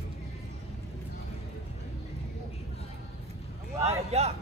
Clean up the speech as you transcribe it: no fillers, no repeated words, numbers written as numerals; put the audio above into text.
Rồi, được chưa?